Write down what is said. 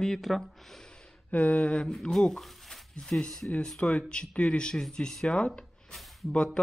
Литра. Лук здесь стоит 4,60.